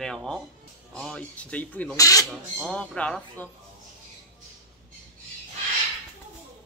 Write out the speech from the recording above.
아, 진짜 이쁘긴 너무 이쁘다. 어, 그래, 알았어.